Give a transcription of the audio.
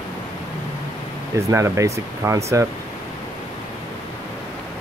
Isn't that a basic concept?